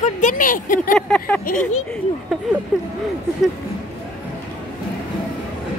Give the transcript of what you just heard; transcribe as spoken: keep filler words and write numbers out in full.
Din eh. I hate you.